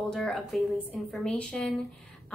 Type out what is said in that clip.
Folder of Bailey's information.